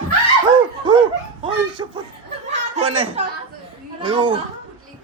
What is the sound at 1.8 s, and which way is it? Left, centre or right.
Speech, centre.